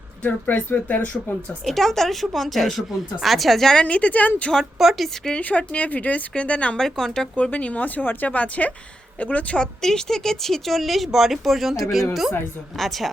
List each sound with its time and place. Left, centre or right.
0.3 s speech: left
1.6 s speech: centre
3.8 s speech: left
4.8 s speech: centre
5.4 s speech: left
6.7 s speech: centre
7.5 s speech: left
9.6 s speech: centre